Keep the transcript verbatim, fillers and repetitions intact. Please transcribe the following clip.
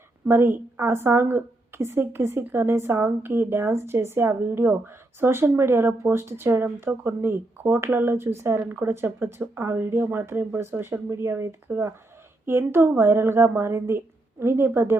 మరి ఆ సాంగ్ కిసిక్ కిసిక్ అనే సాంగ్కి డ్యాన్స్ చేసి ఆ వీడియో సోషల్ మీడియాలో పోస్ట్ చేయడంతో కొన్ని కోట్లలో చూశారని కూడా చెప్పొచ్చు. ఆ వీడియో మాత్రం ఇప్పుడు సోషల్ మీడియా వేదికగా ఎంతో వైరల్గా మారింది. ఈ నేపథ్యం.